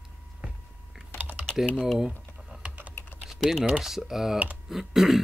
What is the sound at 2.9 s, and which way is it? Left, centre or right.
Typing, left.